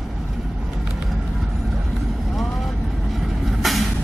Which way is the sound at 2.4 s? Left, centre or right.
Centre.